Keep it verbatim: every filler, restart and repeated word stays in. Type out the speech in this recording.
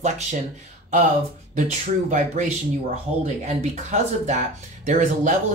Reflection of the true vibration you are holding. And because of that, there is a level